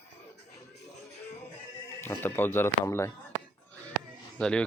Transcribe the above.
आता पाऊस जरा थांबला आहे. झाली.